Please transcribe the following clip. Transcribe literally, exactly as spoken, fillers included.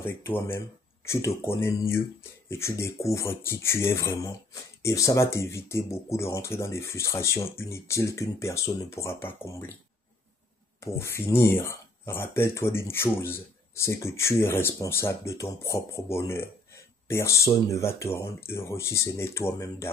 Avec toi-même, tu te connais mieux et tu découvres qui tu es vraiment. Et ça va t'éviter beaucoup de rentrer dans des frustrations inutiles qu'une personne ne pourra pas combler. Pour finir, rappelle-toi d'une chose, c'est que tu es responsable de ton propre bonheur. Personne ne va te rendre heureux si ce n'est toi-même d'abord.